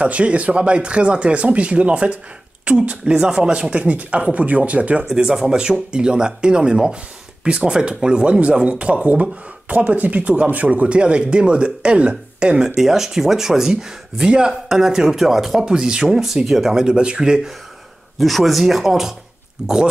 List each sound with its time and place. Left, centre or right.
0.0 s speech: right
5.1 s speech: centre
12.7 s speech: centre
15.6 s speech: centre
16.8 s speech: centre
18.2 s speech: centre